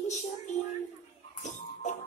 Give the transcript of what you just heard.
শোকে।